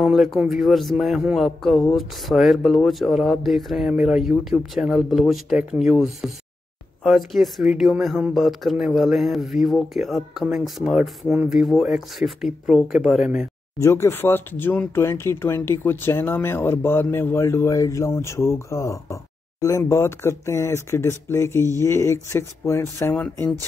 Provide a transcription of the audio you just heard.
अस्सलाम व्यूअर्स, मैं हूं आपका होस्ट साहिर बलोच और आप देख रहे हैं मेरा YouTube channel Baloch take news. आज की इस वीडियो में हम बात करने वाले हैं वीवो के upcoming smartphone Vivo X50 Pro के बारे में, जो कि 1 जून 2020 को चाइना में और बाद में world wide launch होगा। चलें बात करते हैं इसके डिस्प्ले की। ये एक 6.7 इंच।